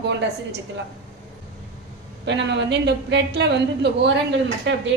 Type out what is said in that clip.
போண்டா செஞ்சுக்கலாம். இப்போ நம்ம வந்து இந்த ப்ரெட்டில் வந்து இந்த ஓரங்கள் மட்டும் அப்படியே